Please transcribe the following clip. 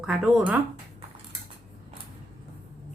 คาโดเนาะ